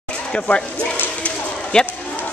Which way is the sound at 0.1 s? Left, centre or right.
Left.